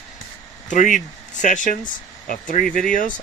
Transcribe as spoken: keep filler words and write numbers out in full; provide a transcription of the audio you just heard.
Three sessions of three videos.